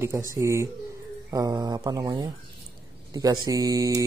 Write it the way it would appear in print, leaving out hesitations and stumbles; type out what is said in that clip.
Dikasih apa namanya? Dikasih.